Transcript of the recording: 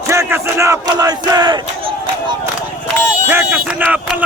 শেখ হাসিনা পালাইছে, শেখ হাসিনা।